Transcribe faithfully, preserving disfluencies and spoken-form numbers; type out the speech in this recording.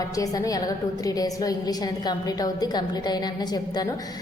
చేశాను. ఎలాగో two three డేస్లో ఇంగ్లీష్ అనేది కంప్లీట్ అవుద్ది. కంప్లీట్ అయిన వెంటనే చెప్తాను.